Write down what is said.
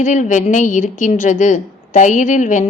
வெண்ணெய் இருக்கின்றது. தயிரில் வெண்ணெய்.